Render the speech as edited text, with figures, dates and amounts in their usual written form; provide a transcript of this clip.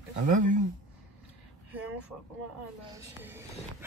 I love you. He don't fuck with my eyelashes.